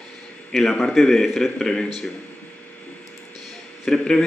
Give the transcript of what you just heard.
En la parte de Threat Prevention. Threat